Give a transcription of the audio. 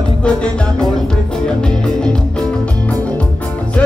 Kote laport ferme.